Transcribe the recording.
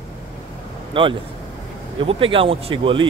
Olha, eu vou pegar uma que chegou ali.